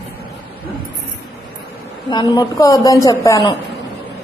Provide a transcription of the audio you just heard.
నన్ను ముట్టుకోవద్దని చెప్పాను.